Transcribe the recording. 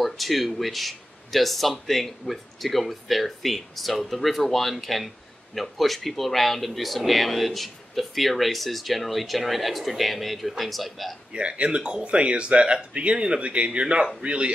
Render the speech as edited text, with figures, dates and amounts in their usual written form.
Or two, which does something to go with their theme. So the river one can, push people around and do some damage. The fear races generally generate extra damage or things like that. Yeah, and the cool thing is that at the beginning of the game, you're not really